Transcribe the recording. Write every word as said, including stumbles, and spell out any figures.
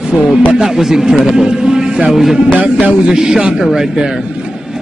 Four, but that was incredible. That was a that, that was a shocker right there.